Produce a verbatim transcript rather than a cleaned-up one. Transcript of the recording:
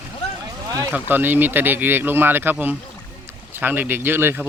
ครับตอนนี้มีแต่เด็กๆลงมาเลยครับผม ช้างเด็กๆเยอะเลยครับ